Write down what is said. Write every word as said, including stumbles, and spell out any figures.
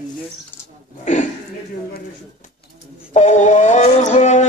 Ne diyorsun kardeşim? Allahu.